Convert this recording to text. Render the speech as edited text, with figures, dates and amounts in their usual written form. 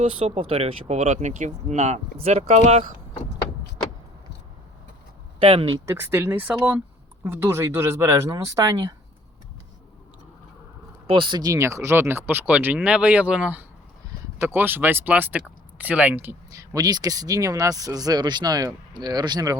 Повторювачі поворотників на дзеркалах. Темний текстильний салон в дуже і дуже збереженому стані. По сидіннях жодних пошкоджень не виявлено. Також весь пластик ціленький. Водійське сидіння у нас з ручним.